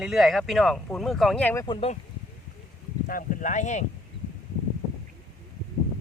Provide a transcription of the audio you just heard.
เรื่อยๆครับพี่น้อง พู้นมือกล้องแยงไปพู้นเบิ่ง น้ำขึ้นหลายแฮง